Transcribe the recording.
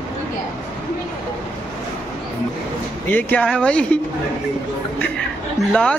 ये क्या है भाई? लाश।